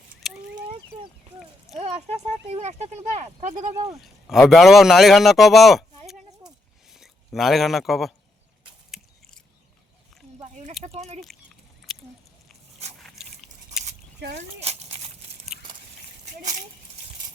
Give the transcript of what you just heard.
ಅಷ್ಟ ಸಾಕು, ಇವನ್ ಅಷ್ಟ ತಿನ್ ಬಾ, ಕಗ್ಗದ ಬಾವು. ಅವು ಬೇಡ ಬಾವ್, ನಾಳೆಗೆ ಹಣ್ಣು ಹಾಕೋ ಬಾವ್. ನಾಳೆ ಹಣ್ಣು. ನಾಳೆಗೆ ಹಣ್ಣು ಹಾಕೋ ಬಾ. ಬಾ, ಇವನ್ ಅಷ್ಟ ತಗೊಂಡ್ ನಡಿ. ಚರಣಿ ನಡಿ ನಡಿ.